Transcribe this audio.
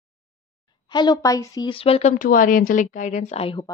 Hello Pisces, welcome to our angelic guidance. I hope